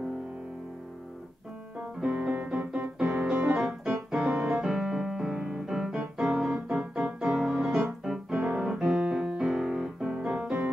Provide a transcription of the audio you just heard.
(no speech)